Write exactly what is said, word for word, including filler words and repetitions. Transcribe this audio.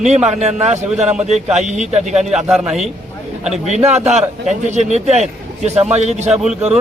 दोन्ही मागण्यांना संविधानामध्ये काहीही त्या ठिकाणी आधार नाही आणि विना आधार त्यांचे जे नेते आहेत ते समाजाची दिशाभूल करून.